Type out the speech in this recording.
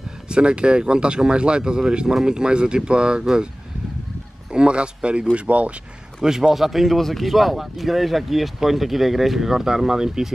Cena que é, quando estás com mais light, estás a ver, isto demora muito mais a tipo a coisa. Uma Raspberry e duas bolas. Duas bolas, já tem duas aqui. Pessoal, igreja aqui, este point aqui da igreja que agora está armada em pista.